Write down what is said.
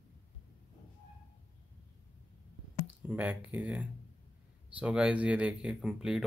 Back कीजिए। So guys ये देखिए कंप्लीट।